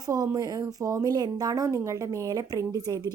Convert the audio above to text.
ഫോമിൽ എന്താണോ നിങ്ങളുടെ മേലെ പ്രിൻറ്റ് ചെയ്തിരിക്കുന്നത്.